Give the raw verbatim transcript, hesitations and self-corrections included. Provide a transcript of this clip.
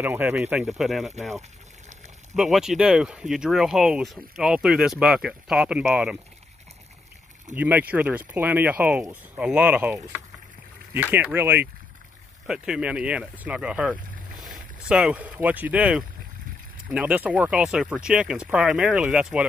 Don't have anything to put in it now. But what you do, you drill holes all through this bucket, top and bottom. You make sure there's plenty of holes, a lot of holes. You can't really put too many in it. It's not gonna hurt. So what you do, now this will work also for chickens. Primarily, that's what